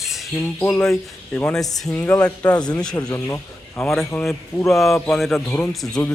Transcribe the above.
Simple এই মানে single একটা জিনিসের জন্য আমার এখন এই পুরা পানিটা ধরুন যদি।